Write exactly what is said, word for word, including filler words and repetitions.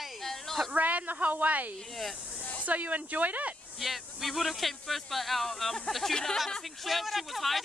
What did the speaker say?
Ran the whole way. Yeah. So you enjoyed it? Yeah, we would have came first, but our um, the tuna in the pink shirt, she was hiding.